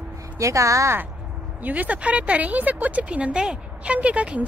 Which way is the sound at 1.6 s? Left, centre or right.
Right.